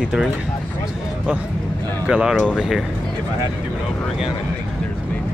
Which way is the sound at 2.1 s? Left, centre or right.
Centre.